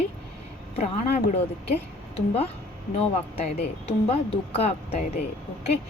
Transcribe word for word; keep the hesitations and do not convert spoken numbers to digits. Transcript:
ಪ್ರಾಣ ಬಿಡೋದಕ್ಕೆ ತುಂಬ ನೋವಾಗ್ತಾ ಇದೆ, ತುಂಬ ದುಃಖ ಆಗ್ತಾ ಇದೆ. ಓಕೆ.